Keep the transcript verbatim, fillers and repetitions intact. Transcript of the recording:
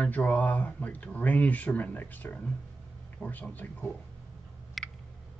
Draw like Deranged Sermon next turn or something cool.